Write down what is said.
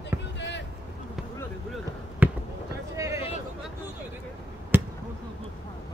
돌려야 돼, 돌려야 돼.